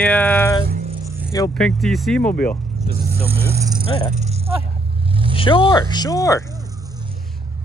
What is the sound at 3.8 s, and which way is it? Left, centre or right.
Speech, centre.